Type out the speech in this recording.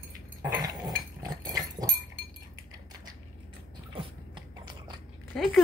Hey,